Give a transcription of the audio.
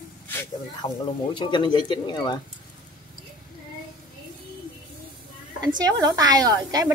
Để cho mình thòng cái lỗ mũi xuống cho nó dễ chín nha các bạn. Anh xéo cái lỗ tai rồi, cái bên.